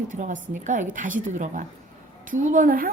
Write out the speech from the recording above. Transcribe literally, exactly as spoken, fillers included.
들어갔으니까 여기 다시 또 들어가. 두 번을 한.